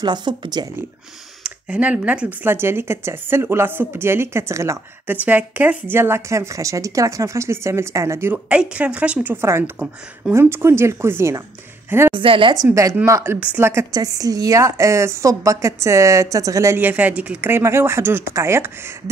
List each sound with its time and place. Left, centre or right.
0.0 s speech: right
1.4 s speech: centre; by 4.7 s right
5.0 s speech: right
8.5 s a woman's voice: centre; by 11.4 s right
12.1 s speech: right
13.0 s speech: right
13.9 s speech: right
16.7 s speech: right
17.5 s speech: right